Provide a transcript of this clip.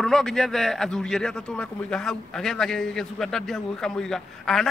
No nginya ethe athuri erĩ atatũ mekũmũiga hau, agetha gĩcuga daddy hau gĩkamũiga.